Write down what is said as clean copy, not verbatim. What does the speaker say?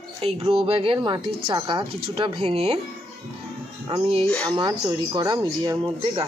এই গ্রো ব্যাগের মাটির চাকা কিছুটা ভেঙে আমি এই আমার তৈরি করা মিডিয়ার মধ্যে।